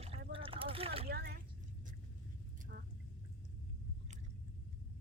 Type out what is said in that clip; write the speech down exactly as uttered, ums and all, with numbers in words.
살벌하다. 아, 수나 미안해. 아.